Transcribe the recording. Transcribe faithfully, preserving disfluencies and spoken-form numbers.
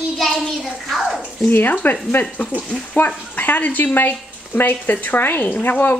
You gave me the colors. Yeah, but but what? How did you make make the train? How, what